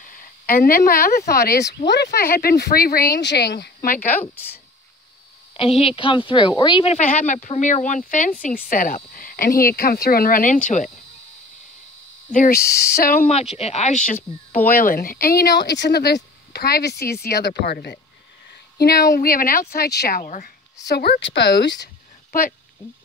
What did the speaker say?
And then my other thought is, what if I had been free ranging my goats and he had come through? Or even if I had my Premier One fencing set up and he had come through and run into it. There's so much, I was just boiling. And you know, it's another, privacy is the other part of it. You know, we have an outside shower, so we're exposed, but